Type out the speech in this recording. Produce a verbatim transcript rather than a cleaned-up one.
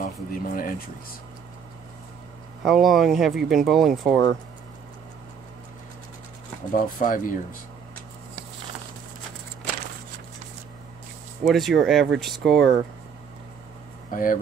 Off of the amount of entries. How long have you been bowling for? About five years. What is your average score? I average.